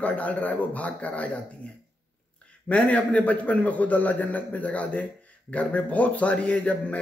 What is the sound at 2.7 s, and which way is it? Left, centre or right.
A man's voice, left.